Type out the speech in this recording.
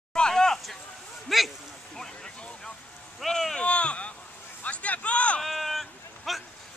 Me. Watch that ball.